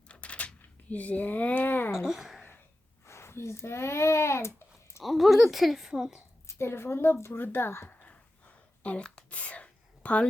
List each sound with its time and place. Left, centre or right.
0.1 s a sound: left
2.0 s a woman's voice: centre
3.1 s speech: left
5.0 s a woman's voice: centre
6.5 s a woman's voice: left
7.3 s speech: left
7.9 s a sound: left
9.3 s whispering: left